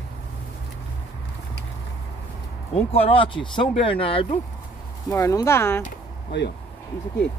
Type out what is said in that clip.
Um corote São Bernardo. Amor, não dá. Aí, ó. Isso aqui.